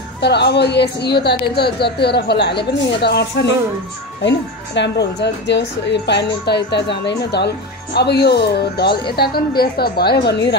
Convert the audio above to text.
तर अब यो त जतिवटा खोला हाले पनि यो त अट्छ नि, होइन, राम्रो हुन्छ। जे होस् यो पानी उता यता जाँदैन ढल। अब यो ढल यताको पनि व्यवस्था भयो भने।